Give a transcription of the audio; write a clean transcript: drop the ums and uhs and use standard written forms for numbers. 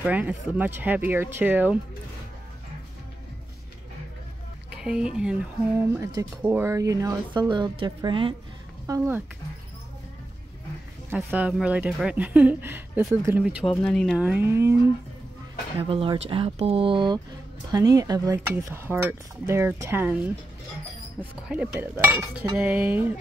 It's much heavier too. Okay, and home decor, you know, it's a little different. Oh, look. That's really different. This is going to be $12.99. I have a large apple. Plenty of like these hearts. They're 10. There's quite a bit of those today.